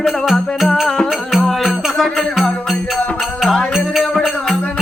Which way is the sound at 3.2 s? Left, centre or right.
Centre.